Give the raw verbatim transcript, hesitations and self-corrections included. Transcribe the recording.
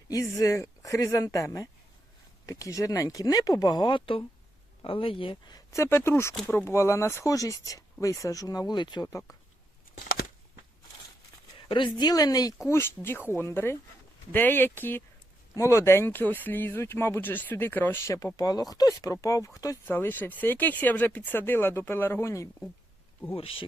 Із хризантеми. Такі жирненькі. Не побагато, але є. Це петрушку пробувала на схожість. Висаджу на вулицю отак. Розділений кущ діхондри. Деякі молоденькі ось лізуть, мабуть, же сюди краще попало. Хтось пропав, хтось залишився. Якихось я вже підсадила до пеларгоній у горщик.